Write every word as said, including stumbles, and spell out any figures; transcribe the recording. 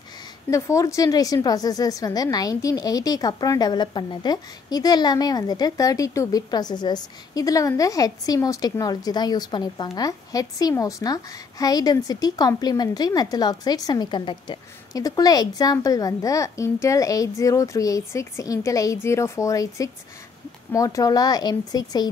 இந்த fourth generation processors வந்து nineteen எயிட்டிக்கு அப்புறம் டெவலப் பண்ணது. இது எல்லாமே வந்துட்டு thirty two bit processors. இதில் வந்து ஹெச்சிமோஸ் டெக்னாலஜி தான் யூஸ் பண்ணியிருப்பாங்க. ஹெச்சிமோஸ்னால் high density complementary metal oxide semiconductor. இதுக்குள்ளே எக்ஸாம்பிள் வந்து Intel eight zero three eight six, Intel eight zero four eight six, Motorola M six eight.